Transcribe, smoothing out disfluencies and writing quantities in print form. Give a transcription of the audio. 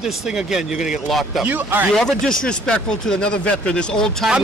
This thing again, you're going to get locked up. You, all right. You ever disrespectful to another veteran, this old time.